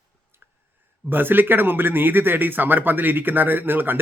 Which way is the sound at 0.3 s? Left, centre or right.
Right.